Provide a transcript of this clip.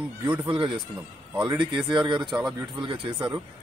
Beautiful గా చేసుకుందాం. Already KCR గారు చాలా బ్యూటిఫుల్ గా చేశారు.